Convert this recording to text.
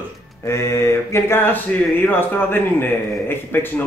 Γενικά ένας ήρωας τώρα δεν είναι. Έχει παίξει.